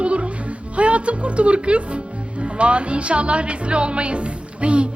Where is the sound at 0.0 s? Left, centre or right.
Right.